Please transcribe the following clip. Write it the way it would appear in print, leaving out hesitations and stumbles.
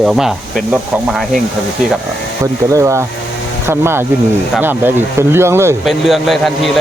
ออกมา เป็นรถของมหาเฮงครับพี่ครับ เพิ่นก็เลยว่าขั้นมาอยู่นี่ ครับ งามได้ดิเป็นเรื่องเลย เป็นเรื่องเลยทันทีเล